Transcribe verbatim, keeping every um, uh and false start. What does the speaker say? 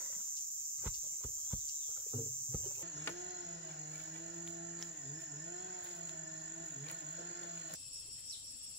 (no speech)